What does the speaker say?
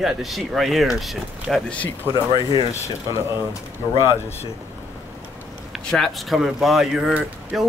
Got the sheet right here and shit. Got the sheet put up right here and shit on the garage and shit. Traps coming by, you heard? Yo,